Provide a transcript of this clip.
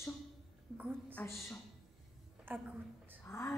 Goutte à champ, à goutte.